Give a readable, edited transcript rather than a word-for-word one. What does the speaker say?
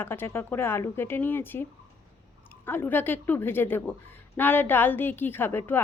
চাকা চাকা করে আলু কেটে নিয়েছি। আলুটাকে একটু ভেজে দেবো, নাহলে ডাল দিয়ে কী খাবে, একটু।